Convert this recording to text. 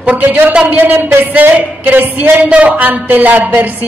Porque yo también empecé creciendo ante la adversidad.